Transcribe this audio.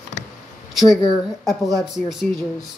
trigger epilepsy or seizures.